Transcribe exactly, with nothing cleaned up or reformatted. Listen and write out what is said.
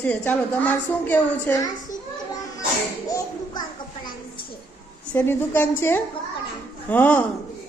છે. ચાલો, તમારે શું કેવું છે? આ ચિત્રમાં એક દુકાન કપડાની છે. શેની દુકાન છે? કપડાની. હા.